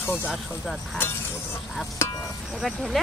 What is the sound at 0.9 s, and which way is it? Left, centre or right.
Speech, left.